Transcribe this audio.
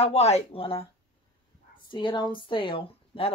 White when I see it on sale. That